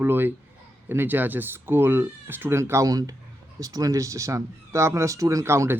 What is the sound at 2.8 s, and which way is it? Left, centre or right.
Speech, right.